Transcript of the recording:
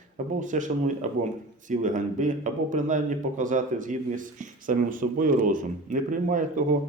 Або все шануй, або ціле ганьби, або принаймні показати згідний з самим собою розум. Не приймає того.